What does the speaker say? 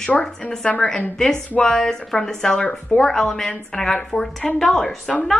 Shorts in the summer, and this was from the seller 4 Elements, and I got it for $10. So not